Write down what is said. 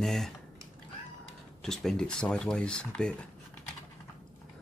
There. Just bend it sideways a bit.